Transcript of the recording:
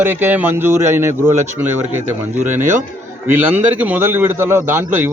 ఎవరికే మంజూరు అయిన గృహలక్ష్మిలు ఎవరికైతే మంజూరైనాయో వీళ్ళందరికీ మొదటి విడతలో దాంట్లో.